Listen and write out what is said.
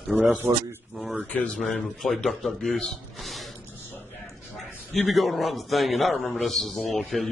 Remember that's what we used to, when we were kids, man, we played Duck, Duck, Goose. You'd be going around the thing, and I remember this as a little kid.